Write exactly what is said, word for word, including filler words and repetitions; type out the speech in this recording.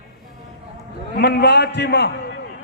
Manraj Cheema.